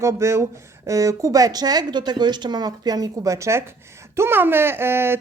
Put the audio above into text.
Był kubeczek, do tego jeszcze mama kupiła mi kubeczek. Tu mamy.